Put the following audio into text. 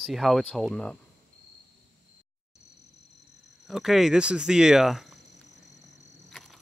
See how it's holding up. Okay, this is the